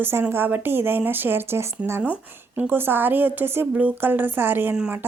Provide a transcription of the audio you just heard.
చూశాను కాబట్టి ఇదైనా షేర్ చేస్తున్నాను. ఇంకో శారీ వచ్చేసి బ్లూ కలర్ శారీ అనమాట.